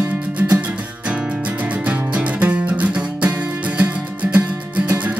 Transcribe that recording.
(no speech)